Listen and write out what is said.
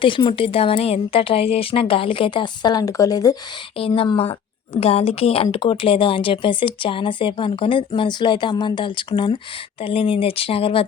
ముట్టిద్దామని ఎంత ట్రై చేసినా గాలికి అయితే అస్సలు అంటుకోలేదు. ఏందమ్మా గాలికి అంటుకోవట్లేదు అని చెప్పేసి చాలాసేపు అనుకొని మనసులో అయితే అమ్మని తలుచుకున్నాను. తల్లి నేను తెచ్చిన అగరబత్తి.